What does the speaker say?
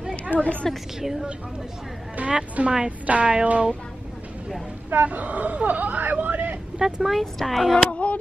Oh, this looks cute. That's my style. I want it. That's my style.